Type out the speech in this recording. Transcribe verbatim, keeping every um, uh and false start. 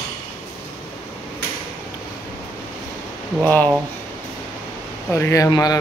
वाह, और ये हमारा।